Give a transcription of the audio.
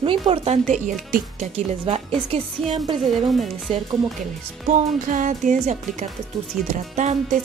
Lo importante y el tip que aquí les va es que siempre se debe humedecer como que la esponja, tienes que aplicarte tus hidratantes.